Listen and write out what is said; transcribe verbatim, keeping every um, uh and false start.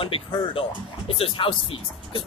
One big hurdle. It's those house fees. Because